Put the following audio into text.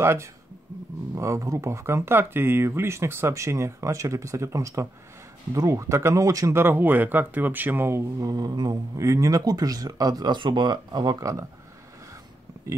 В группах ВКонтакте и в личных сообщениях начали писать о том, что друг, так оно очень дорогое, как ты вообще, мол, ну, не накупишь особо авокадо.